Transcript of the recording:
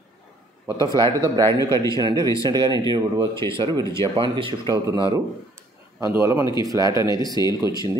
మొత్తం ఫ్లాట్ అయితే brand new condition అండి. రీసెంట్గానే interior wood work చేశారు. వీళ్ళు జపాన్కి షిఫ్ట్ అవుతున్నారు. అందువల్ల మనకి ఈ ఫ్లాట్ అనేది సేల్కి వచ్చింది.